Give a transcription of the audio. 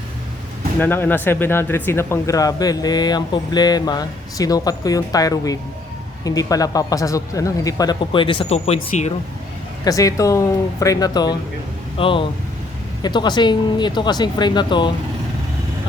Na 700C na pang gravel. Eh, ang problema, sinukat ko yung tire width, hindi pala papasa, ano, hindi pala po pwede sa 2.0. Kasi itong frame na to, oo. Ito kasing frame na to,